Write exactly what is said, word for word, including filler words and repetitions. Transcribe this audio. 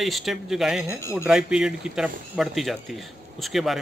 Step जो गायें हैं वो ड्राई पीरियड की तरफ बढ़ती जाती है, उसके बारे।